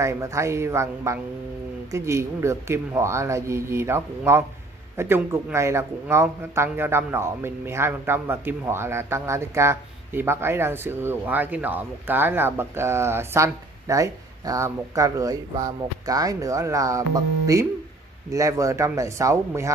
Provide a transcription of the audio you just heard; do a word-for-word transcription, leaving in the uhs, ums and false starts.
Này mà thay bằng bằng cái gì cũng được, kim hỏa là gì gì đó cũng ngon. Nói chung cục này là cũng ngon, nó tăng cho đâm nọ mình mười hai phần trăm và kim hỏa là tăng a tê ca. Thì bác ấy đang sở hữu hai cái nọ, một cái là bậc uh, xanh đấy, à, một k rưỡi, và một cái nữa là bậc tím level một trăm lẻ sáu, mười hai.